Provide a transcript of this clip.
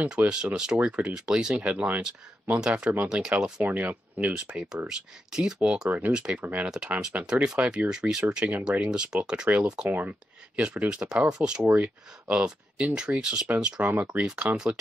Twists, and the story produced blazing headlines month after month in California newspapers. Keith Walker, a newspaperman at the time, spent 35 years researching and writing this book, A Trail of Corn. He has produced a powerful story of intrigue, suspense, drama, grief, conflict,